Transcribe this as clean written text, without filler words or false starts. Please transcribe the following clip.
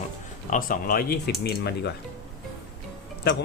เอา 220 มิลมาดีกว่า แต่ผม